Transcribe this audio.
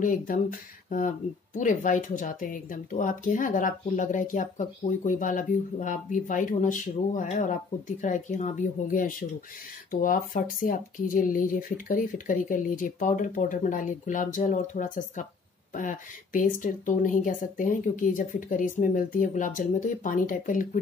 एकदम पूरे वाइट हो जाते हैं एकदम। तो आप क्या है, अगर आपको लग रहा है कि आपका कोई कोई बाल अभी वाइट होना शुरू हुआ है और आपको दिख रहा है कि हाँ अभी हो गया है शुरू, तो आप फट से आप कीजिए, लीजिए फिटकरी, फिटकरी कर लीजिए पाउडर, पाउडर में डालिए गुलाब जल और थोड़ा सा इसका पेस्ट तो नहीं कह सकते हैं क्योंकि जब फिटकरी इसमें मिलती है गुलाब जल में तो ये पानी टाइप का लिक्विड।